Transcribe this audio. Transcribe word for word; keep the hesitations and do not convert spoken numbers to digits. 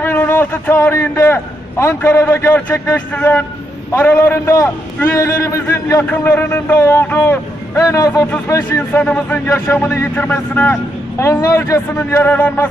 bin on altı tarihinde Ankara'da gerçekleştirilen, aralarında üyelerimizin yakınlarının da olduğu en az otuz beş insanımızın yaşamını yitirmesine, onlarcasının yaralanmasına